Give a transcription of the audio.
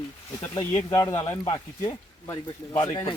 याच्यातला एक जाड झाला आणि बाकीचे बारीक बसले. बारीक.